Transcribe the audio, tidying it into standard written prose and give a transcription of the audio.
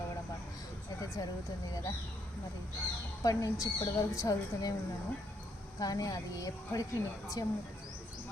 అయితే జరుగుతుంది కదా. మరి అప్పటి నుంచి ఇప్పటి వరకు చదువుతూనే ఉన్నాము. కానీ అది ఎప్పటికీ నిత్యం.